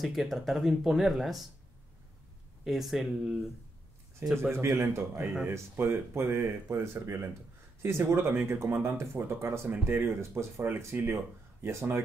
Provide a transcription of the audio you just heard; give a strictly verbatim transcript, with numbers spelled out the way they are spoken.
Sí que tratar de imponerlas es el... Se puede Sí, es, es violento, ahí Ajá. es, puede, puede, puede ser violento. Sí, seguro también que el comandante fue a tocar al cementerio y después se fuera al exilio y a zona de